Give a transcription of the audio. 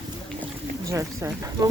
Вже все.